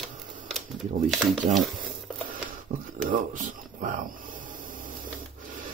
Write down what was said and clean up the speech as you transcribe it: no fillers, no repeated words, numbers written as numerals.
Get all these seeds out. Look at those. Wow.